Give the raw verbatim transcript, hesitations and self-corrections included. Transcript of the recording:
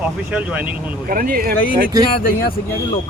آفیشل جوائننگ ہن ہوئی۔ کرن جی، کئی نیتیاں اجیہیاں سیگیاں جی۔ لوکاں۔